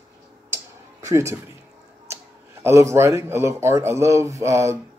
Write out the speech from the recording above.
Creativity. I love writing. I love art. I love